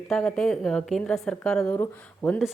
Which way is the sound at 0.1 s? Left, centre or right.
Centre.